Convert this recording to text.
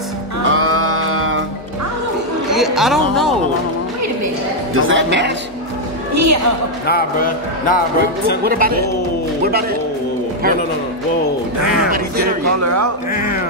Yeah, I don't know. Wait a minute. Does that match? Yeah. Nah, bruh. Nah, bruh. What about that? What about that? Whoa, whoa, whoa. No, no, no, no. Whoa. Damn. We did call her out? Damn.